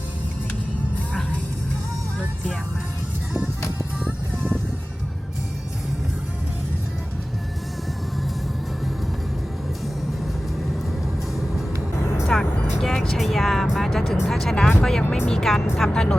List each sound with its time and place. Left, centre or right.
12.0 s music: left
12.3 s music: centre
15.8 s speech: centre